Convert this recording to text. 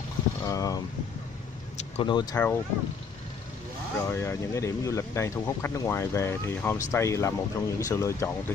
Condotel, rồi những cái điểm du lịch đây thu hút khách nước ngoài về thì homestay là một trong những sự lựa chọn tuyệt.